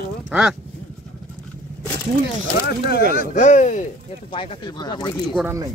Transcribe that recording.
হ্যাঁ। কিছু করার নেই।